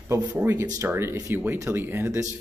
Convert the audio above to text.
But before we get started, if you wait till the end of this